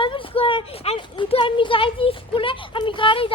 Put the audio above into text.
আমি যাইছি স্কুলে, আমি গাড়ি।